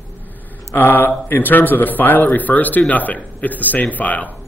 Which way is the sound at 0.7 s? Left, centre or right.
Left.